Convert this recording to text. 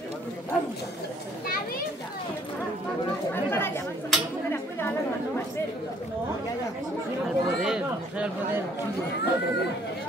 Al poder, mujer al poder.